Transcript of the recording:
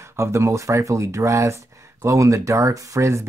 of the Most Frightfully Dressed, glow-in-the-dark